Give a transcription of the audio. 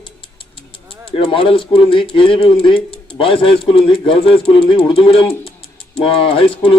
ఇక్కడ model school ఉంది, KGB ఉంది, boys high school ఉంది, girls high school ఉంది, ఉర్దూ medium high school.